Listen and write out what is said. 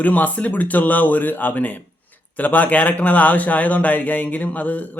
ഒരു മസിൽ പിടിച്ചുള്ള ഒരു അഭിനയം. ചിലപ്പോൾ ആ ക്യാരക്ടറിന് അത് ആവശ്യമായതുകൊണ്ടായിരിക്കാം, എങ്കിലും അത്.